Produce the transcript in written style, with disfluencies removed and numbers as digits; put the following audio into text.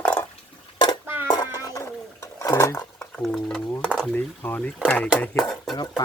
ปลาอยู่ นะโอ้อันนี้อ๋อนี่ไก่ไก่เห็ดแล้วก็ปลา